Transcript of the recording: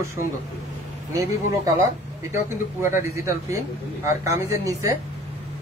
সুন্দর navy blue colour, এটাও কিন্তু পুরোটা ডিজিটাল প্রিন্ট। আর কামিজের নিচে।